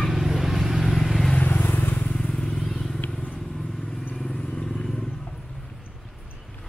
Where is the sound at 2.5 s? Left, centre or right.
Centre.